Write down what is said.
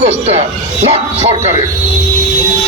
উপদেষ্টা, না সরকারের।